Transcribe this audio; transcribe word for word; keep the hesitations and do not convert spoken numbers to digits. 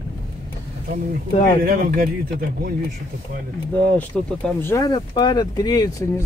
Там наверху, так, рядом горит этот огонь, видишь, что-то палит. Да, что-то там жарят, парят, греются, не